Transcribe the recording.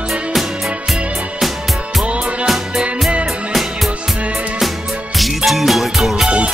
Podrá tenerme, yo sé. GT Record.